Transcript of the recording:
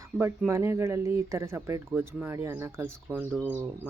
But ಮನೆಗಳಲ್ಲಿ ಈ ಥರ ಸಪ್ರೇಟ್ ಗೊಜ್ಜು ಮಾಡಿ ಅನ್ನ ಕಲಿಸ್ಕೊಂಡು.